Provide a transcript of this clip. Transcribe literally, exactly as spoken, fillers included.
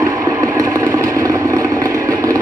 (no speech)